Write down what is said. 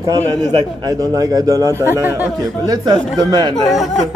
Come and it's like, I don't like, I don't like, I like. Okay, but let's ask the man.